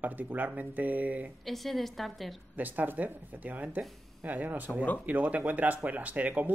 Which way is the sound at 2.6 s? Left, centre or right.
Right.